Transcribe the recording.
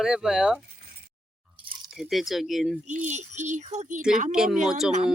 해봐요. 대대적인 이 흙이 들깨 모종.